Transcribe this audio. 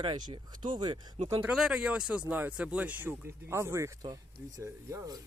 Мережі. Хто ви? Ну, контролера я ось знаю, це Блащук. Дивіться. А ви хто? Дивіться, я.